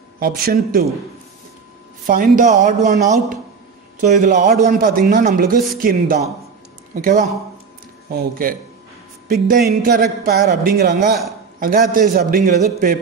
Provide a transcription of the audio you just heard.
Option 2. Find the odd one out. So இதில் add one பார்த்தீங்கன்னா நம்மளுக்கு ஸ்கின் தான். ஓகேவா? Okay. Pick the incorrect pair அப்படிங்கிறாங்க. அகாத்தேஸ் அப்படிங்கிறது.